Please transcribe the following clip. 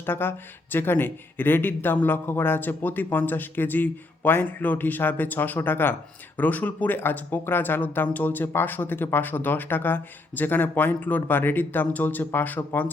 টাকা, যেখানে রেডির দাম লক্ষ্য করা আছে প্রতি 50 KG point load হিসাবে 600 টাকা। রসুলপুরে আজ পোখরাজ আলুর দাম চলছে 500 থেকে 510 টাকা, যেখানে পয়েন্ট লোড বা রেডির দাম চলছে 550।